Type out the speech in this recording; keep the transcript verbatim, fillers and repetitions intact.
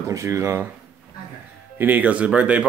Them shoes on. He need to go to the birthday party.